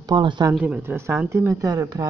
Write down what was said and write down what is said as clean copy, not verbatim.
Pola santimetra, santimetar.